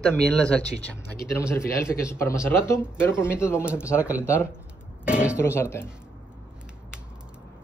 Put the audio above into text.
También la salchicha. Aquí tenemos el Philadelphia, que eso es para más al rato, pero por mientras vamos a empezar a calentar nuestro sartén.